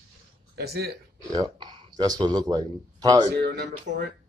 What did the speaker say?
That's it. Yep. That's what it looked like. Probably serial number for it.